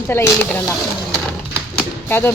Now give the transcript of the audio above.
ಒಂದ್ಸಲ ಹೇಳಿದ್ರಲ್ಲ, ಯಾವುದೋ.